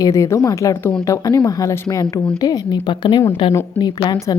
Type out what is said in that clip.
ఏదేదో మాట్లాడుతూ ఉంటావు అని మహాలక్ష్మి అంటూ ఉంటే, నీ పక్కనే ఉంటాను, నీ ప్లాన్స్.